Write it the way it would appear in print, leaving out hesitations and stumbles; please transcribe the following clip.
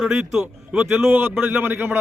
Ready ಇತ್ತು. ಇವತ್ತು ಎಲ್ಲೂ ಹೋಗೋದು ಬೇಡ, ಇಲ್ಲೇ ಮನಿಕೊಂಬೇಡ.